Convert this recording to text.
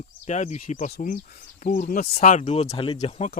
त्या दिवशीपासून पूर्ण 60 दिवस झाले जेव्हा.